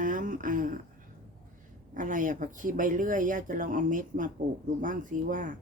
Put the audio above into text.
ำอะไรอะผักชีใบเลื่อยย่าจะลองเอาเม็ดมาปลูกดูบ้างซิว่า